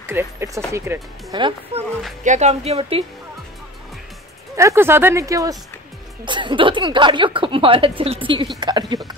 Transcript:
It's a secret, है ना? क्या काम किया मट्टी? यार कुछ ज्यादा नहीं किया, बस दो तीन गाड़ियों को मारा, चलती हुई गाड़ियों को।